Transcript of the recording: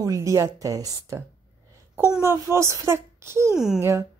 A testa. Com uma voz fraquinha.